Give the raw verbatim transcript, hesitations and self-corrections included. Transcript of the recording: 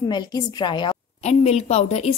Milk is dry out and milk powder is.